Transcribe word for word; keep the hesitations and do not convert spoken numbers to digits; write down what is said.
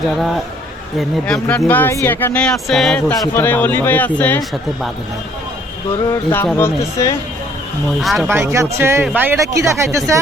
যারা এনে বেঁধে দিয়ে ইমরান ভাই গেছে, এখানে আছে, তারা রশিটা তারপরে অলি ভাই আছে। ভালোভাবে পিলারের সাথে বাঁধে নাই। এই গরুর দাম কারণে বলতেছে। মহিষটা আর ভাই খাচ্ছে। পরবর্তীতে ভাই, এটা কি দেখাইতেছে? বাসা থেকে।